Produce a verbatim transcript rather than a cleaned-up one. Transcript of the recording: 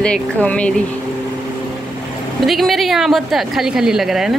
देखो मेरी, देखिए मेरे यहाँ बहुत खाली खाली लग रहा है ना।